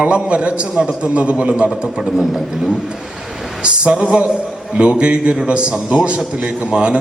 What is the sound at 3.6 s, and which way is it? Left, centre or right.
A man's voice, right.